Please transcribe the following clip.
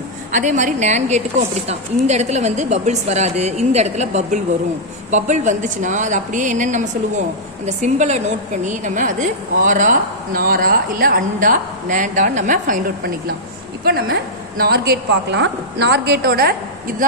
அதே மாதிரி நேன் கேட்டுக்கும் அப்படித்தான். இந்த இடத்துல வந்து பபிள்ஸ் வராது, இந்த இடத்துல பபிள் வரும். பபிள் வந்துச்சுன்னா அது அப்படியே என்னன்னு நம்ம சொல்லுவோம், அந்த சிம்பிளை நோட் பண்ணி நம்ம அது ஆரா நாரா இல்ல அண்டா நேண்டான்னு நம்ம ஃபைண்ட் அவுட் பண்ணிக்கலாம். இப்போ நம்ம நார்கேட் பார்க்கலாம். நார்கேட்டோட இதுதான்.